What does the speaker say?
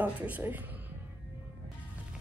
Doctor say?